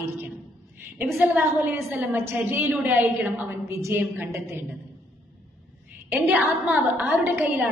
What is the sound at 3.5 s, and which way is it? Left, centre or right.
Speech, right.